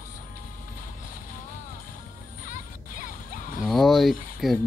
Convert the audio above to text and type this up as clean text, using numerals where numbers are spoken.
Oke.